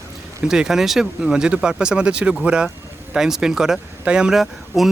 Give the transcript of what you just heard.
কিন্তু এখানে এসে যেহেতু পারপাস আমাদের ছিল ঘোরা, টাইম স্পেন্ড করা, তাই আমরা অন্য।